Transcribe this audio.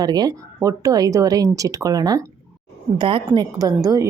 ಒಟ್ಟು 5.5 ಇಂಚ್ ಇಟ್ಕೊಳ್ಳೋಣ. Back neck ಬಂದು.